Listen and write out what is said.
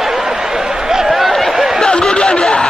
Let's go down there.